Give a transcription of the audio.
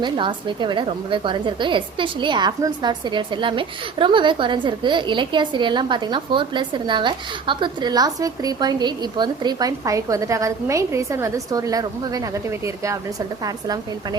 Last வீக்கை விட ரொம்பவே குறைஞ்சிருக்கு. Especially afternoon slot serials எல்லாமே ரொம்பவே குறைஞ்சிருக்கு. இலக்கியா சீரியல்லாம் பார்த்தீங்கன்னா 4+ இருந்தாங்க. அப்புறம் லாஸ்ட் வீக் 3.8, இப்போ வந்து 3.5க்கு வந்துட்டாங்க. அதுக்கு மெயின் ரீசன் வந்து ஸ்டோரியில் ரொம்பவே நெகட்டிவிட்டி இருக்குது அப்படின்னு சொல்லிட்டு ஃபேன்ஸ் எல்லாம் ஃபீல் பண்ணி.